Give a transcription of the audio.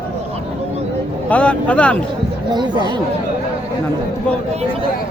বাজান, বাজান। না, না।